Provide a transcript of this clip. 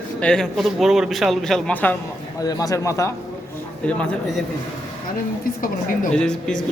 এই দেখেন কত বড় বড় বিশাল বিশাল মাছের মাথা। এই যে মাছের, আরে পিস খাবো না, ডিম দাও। এই যে পিসগুলো।